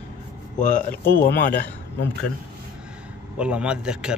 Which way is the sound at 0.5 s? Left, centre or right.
Left.